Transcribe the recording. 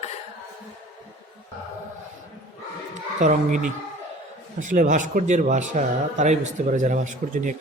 তরঙ্গিনী। আসলে ভাস্কর্যের ভাষা তারাই বুঝতে পারে যারা ভাস্কর্য নিয়ে।